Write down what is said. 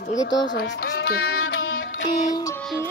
Ингээд дуу сонсч.